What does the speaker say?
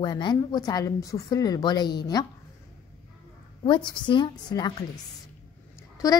Waman, wa tɛellem sufell lbol-ayini, wa tefsi s leɛqel-is. Tura.